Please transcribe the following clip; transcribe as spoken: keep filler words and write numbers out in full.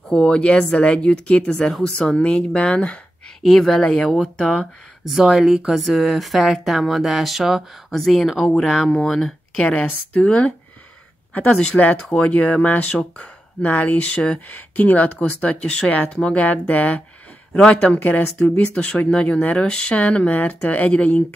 Hogy ezzel együtt kétezer-huszonnégyben év eleje óta zajlik az ő feltámadása az én aurámon keresztül. Hát az is lehet, hogy másoknál is kinyilatkoztatja saját magát, de rajtam keresztül biztos, hogy nagyon erősen, mert egyre inkább